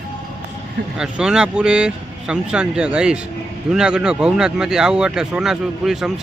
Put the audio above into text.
આ સોનાપુરી શમશાન છે ગાઈસ. જુનાગઢનો ભવનાથમાંથી આવું એટલે સોનાપુરી શમશાન.